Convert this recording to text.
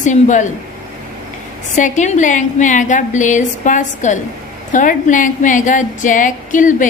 Symbol. Second blank में आएगा Blaise Pascal. Third blank में आएगा जैक किल्बे।